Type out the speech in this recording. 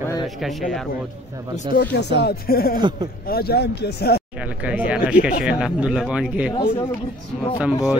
रशकश है यार, बहुत दोस्तों के साथ आज आम के साथ चल कर यार रशकश है, अल्हम्दुलिल्लाह पहुंच गए। मौसम बहुत।